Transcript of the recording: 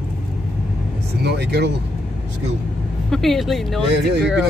It's the naughty girl school. Really naughty Yeah, really, girl.